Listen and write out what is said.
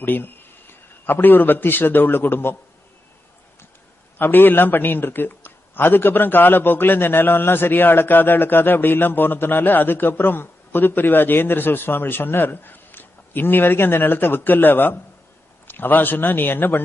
அப்படின்னு. அப்படி ஒரு பக்தி ஸ்ரத்த உள்ள குடும்பம். அப்படியே எல்லாம் பண்ணிட்டு இருக்கு. அதுக்கப்புறம் காலப்போக்கில் இந்த நிலம் எல்லாம் சரியா அளக்காத அளக்காத அப்படி எல்லாம் போனதுனால அதுக்கப்புறம் புதுப்பெரியவா ஜெயேந்திர சுவாமி சொன்னார், இன்னி வரைக்கும் அந்த நிலத்தை விற்கலவா. அவ சொன்னா, நீ என்ன பண்ண?